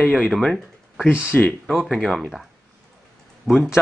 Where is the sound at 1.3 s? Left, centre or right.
Left.